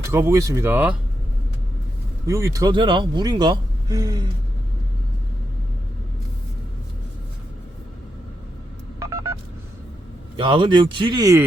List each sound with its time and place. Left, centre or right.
0.1 s speech: centre
2.2 s speech: centre
9.0 s telephone dialing: centre
10.3 s speech: centre